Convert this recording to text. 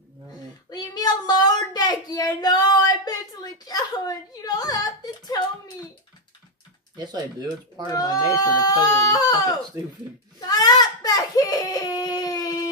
No. Leave me alone, Becky. I know I'm mentally challenged. You don't have to tell me. Yes, I do. It's part of my nature to tell you that you're fucking stupid. Shut up, Becky!